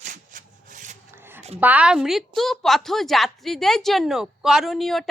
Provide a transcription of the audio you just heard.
বা মৃত্যু পথযাত্রীদের জন্য করণীয়টা।